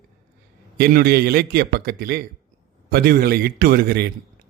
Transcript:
என்னுடைய இலக்கிய பக்கத்திலே பதிவுகளை இட்டு வருகிறேன்.